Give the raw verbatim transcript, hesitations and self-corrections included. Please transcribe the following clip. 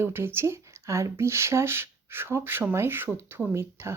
উঠেছে। আর বিশ্বাস সব সময় সত্য মিথ্যা।